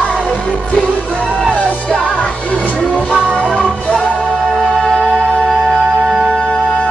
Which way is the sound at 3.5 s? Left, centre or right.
Left.